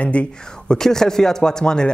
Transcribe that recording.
عندي، وكل خلفيات باتمان اللي.